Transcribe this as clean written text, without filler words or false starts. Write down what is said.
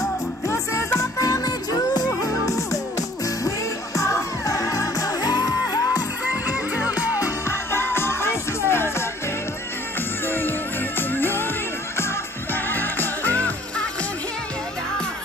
This is our family jewel. We are family. Sing it to me. I got all my sisters with me. Sing it to me. I can hear you now.